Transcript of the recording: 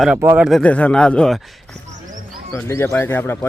અરે પકડ દીધી છે ને આ જો તો ડીજે પાસેથી આપણે.